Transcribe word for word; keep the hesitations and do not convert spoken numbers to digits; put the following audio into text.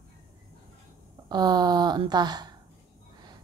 Uh, entah.